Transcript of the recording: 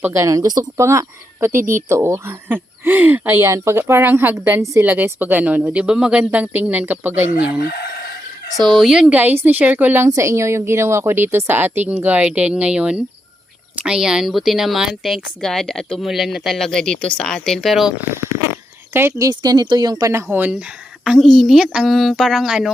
Pag ganon. Gusto ko pa nga, pati dito, oh. Ayan, parang hagdan sila guys pag ganon. Oh. Di ba magandang tingnan kapag ganyan? So, yun guys, ni-share ko lang sa inyo yung ginawa ko dito sa ating garden ngayon. Ayan, buti naman, thanks God, at umulan na talaga dito sa atin. Pero, kahit guys, ganito yung panahon, ang init, ang parang ano,